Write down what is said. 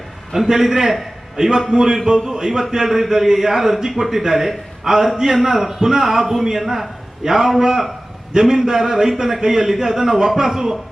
ಅಂತ ಹೇಳಿದ್ರೆ 53 ಇರ್ಬೋದು, 57ರಲ್ಲಿ ಯಾರು ಅರ್ಜಿ ಕೊಟ್ಟಿದ್ದಾರೆ, ಆ ಅರ್ಜಿಯನ್ನ ಪುನಃ ಆ ಭೂಮಿಯನ್ನ ಯಾವ ಜಮೀನ್ದಾರ ರೈತನ ಕೈಯಲ್ಲಿದೆ ಅದನ್ನ ವಾಪಸ್ಸು.